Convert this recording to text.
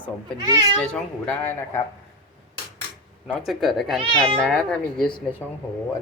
สมเป็นยีสต์ในช่องหูได้นะครับ น้องจะเกิดอาการคันนะ ถ้ามียีสต์ในช่องหู